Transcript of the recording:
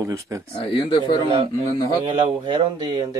De ustedes. Ahí donde fueron nosotros. En el agujero donde.